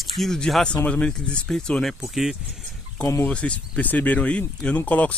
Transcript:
Quilos de ração mais ou menos que desperdiçou, né? Porque, como vocês perceberam aí, eu não coloco.